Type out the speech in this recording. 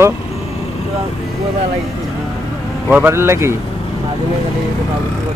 ঘর বাড়ির লাগি?